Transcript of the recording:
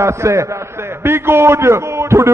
Say, be good to the